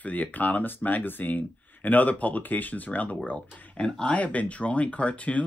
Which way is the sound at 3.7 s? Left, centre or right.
Left.